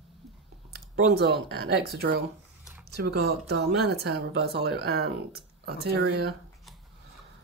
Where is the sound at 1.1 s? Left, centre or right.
Right.